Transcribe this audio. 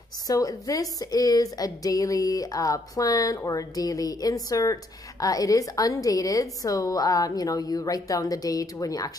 So this is a daily plan or a daily insert. It is undated, so you know, you write down the date when you actually